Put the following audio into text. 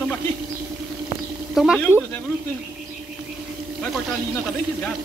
Tambaqui. Tambacu. Meu Deus, é bruto, hein? Vai cortar ali. Não, tá bem fisgado.